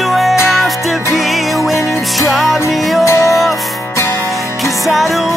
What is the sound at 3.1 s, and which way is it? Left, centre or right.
Music, left.